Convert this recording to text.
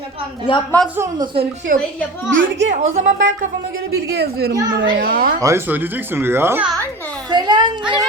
Yapamam. Yapmak zorundasın, öyle bir şey yok. Hayır, yapamam. Bilge, o zaman ben kafama göre Bilge yazıyorum buraya. Hayır, söyleyeceksin Rüya. Ya anne. Selen mi?